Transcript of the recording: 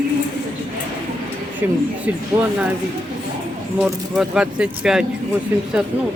Чим Сільпо навіть. Морква 25,80, ну.